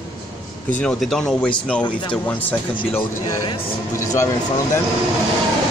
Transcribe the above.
Because they don't always know if they're 1 second below with the driver in front of them.